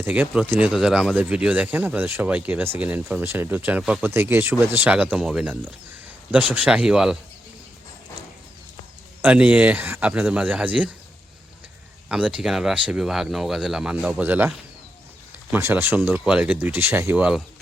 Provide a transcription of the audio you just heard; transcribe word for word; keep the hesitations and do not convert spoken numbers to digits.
থেকে প্রতিনিয়ত যারা আমাদের ভিডিও দেখেন, আপনাদের সবাইকে basic information YouTube channel পক্ষ থেকে শুভেচ্ছা, স্বাগতম, অভিনন্দন। দর্শক, শাহিওয়াল নিয়ে আপনাদের মাঝে হাজির। আমাদের ঠিকানা রাজশাহী বিভাগ, নওগাঁ জেলা, মান্দা উপজেলা। মাশাআল্লাহ, সুন্দর কোয়ালিটির দুইটি শাহিওয়াল।